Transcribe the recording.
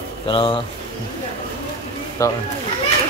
Cho nó.